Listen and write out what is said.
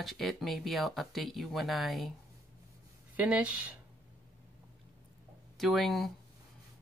It. Maybe I'll update you when I finish doing.